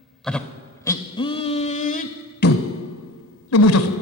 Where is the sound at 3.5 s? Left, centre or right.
Left.